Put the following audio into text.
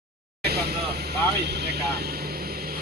ಒಂದು ಬಾವಿ ಬೇಕಾ?